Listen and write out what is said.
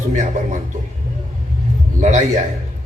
मी आभार मानतो. लढाई आहे.